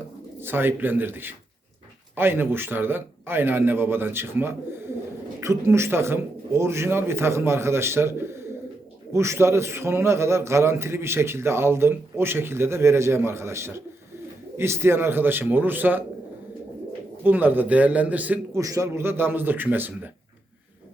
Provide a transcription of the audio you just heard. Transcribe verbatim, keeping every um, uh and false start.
Sahiplendirdik. Aynı kuşlardan, aynı anne babadan çıkma. Tutmuş takım, orijinal bir takım arkadaşlar. Kuşları sonuna kadar garantili bir şekilde aldım. O şekilde de vereceğim arkadaşlar. İsteyen arkadaşım olursa bunları da değerlendirsin. Kuşlar burada damızlık kümesimde.